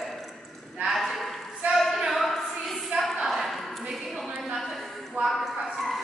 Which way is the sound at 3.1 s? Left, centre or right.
Centre.